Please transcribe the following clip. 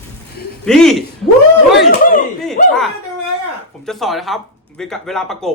นี่ เฮ้ยนี่อ่ะ จังเลยอ่ะ ผมจะสอนนะครับ เวลาประกบ